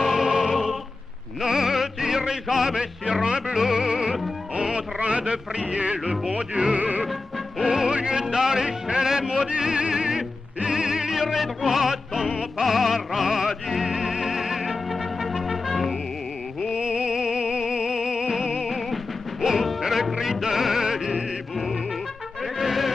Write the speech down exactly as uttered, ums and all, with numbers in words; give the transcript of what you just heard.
Ne tirez jamais sur un bleu en train de prier le bon Dieu. Au lieu d'aller chez les maudits, il irait droit en paradis. Oh, oh, oh, c'est le cri des hiboux.